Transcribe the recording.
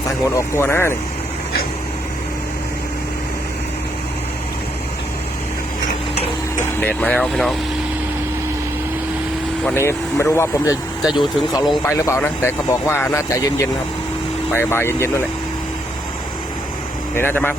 สายโหนออกตัวนะนี่ เดดมาแล้วพี่น้อง วันนี้ไม่รู้ว่าผมจะอยู่ถึงเขาลงไปหรือเปล่านะ แต่เขาบอกว่าน่าจะเย็นๆครับ ไปบ่ายเย็นๆนั่นแหละ เดี๋ยวน่าจะมา